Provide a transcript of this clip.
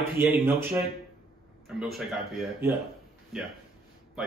IPA milkshake? A milkshake IPA. Yeah. Yeah. Like.